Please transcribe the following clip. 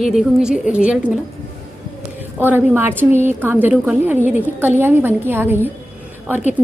ये देखो मुझे रिजल्ट मिला। और अभी मार्च में ये काम जरूर कर लें। और ये देखिए कलियाँ भी बन के आ गई हैं और कितनी।